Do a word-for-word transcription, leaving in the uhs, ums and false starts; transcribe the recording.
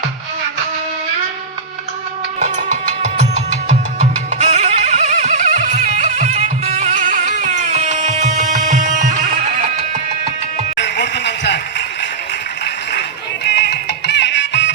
కోరుతున్నాం సార్.